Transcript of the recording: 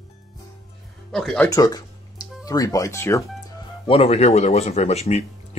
Okay, I took 3 bites here. One over here where there wasn't very much meat.